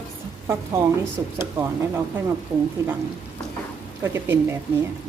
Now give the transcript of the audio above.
ฟักทองนี่สุกซะก่อนแล้วเราค่อยมาปรุงทีหลัง ก็จะเป็นแบบนี้